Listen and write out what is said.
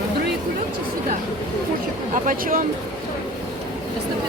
Другий кульок чи сюди? А почем?